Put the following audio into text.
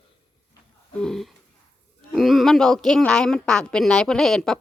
มันเว้าเก่งหลายมันปากเป็นหลายเพิ่นเลยเอิ้นป้า